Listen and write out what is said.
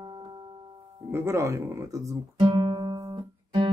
Мы выравниваем этот звук.